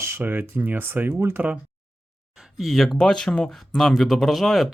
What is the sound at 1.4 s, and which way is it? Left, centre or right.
Speech, right.